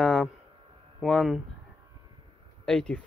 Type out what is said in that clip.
184.